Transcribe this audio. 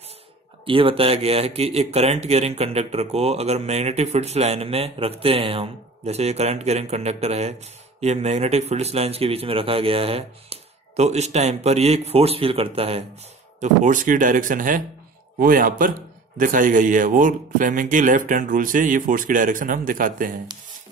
ये बताया गया है कि एक current carrying conductor को अगर magnetic fields line में रखते हैं हम, जैसे ये current carrying conductor है, ये magnetic fields lines के बीच में रखा गया है, तो इस टाइम पर ये एक फोर्स फील करता है। जो फोर्स की डायरेक्शन है वो यहाँ पर दिखाई गई है, वो फ्लेमिंग की left hand rule से ये फोर्स की डायरेक्शन हम दिखाते हैं।